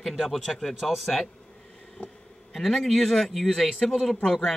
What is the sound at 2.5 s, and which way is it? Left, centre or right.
Speech, centre.